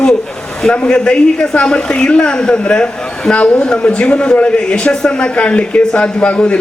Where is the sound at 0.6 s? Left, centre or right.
Centre.